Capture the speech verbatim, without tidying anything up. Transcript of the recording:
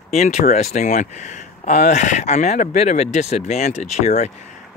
Interesting one. Uh, I'm at a bit of a disadvantage here. I,